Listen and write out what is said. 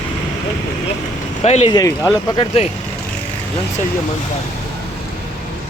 કઈ લઈ જવી? હાલો, પકડતે લંગસરીએ મન.